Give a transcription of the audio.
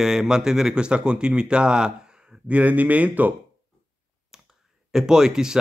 Mantenere questa continuità di rendimento e poi chissà.